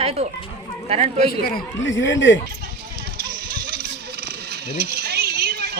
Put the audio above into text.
ಆಯ್ತು, ಕರೆಂಟ್ ಹೋಗಿ. ಇಲ್ಲಿ.